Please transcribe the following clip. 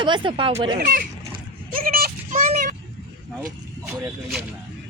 बस पाव बरं. माऊ पोऱ्याकडे गेला ना.